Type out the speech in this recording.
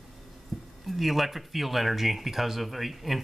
The electric field energy because of